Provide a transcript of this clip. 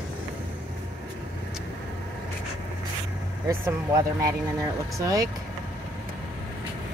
There's some weather matting in there, it looks like.